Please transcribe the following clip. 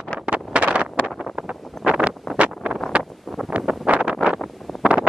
(no speech)